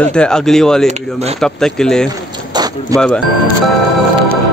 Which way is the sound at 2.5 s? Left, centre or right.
Centre.